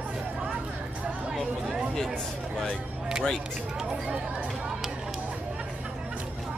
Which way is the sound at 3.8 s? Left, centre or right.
Centre.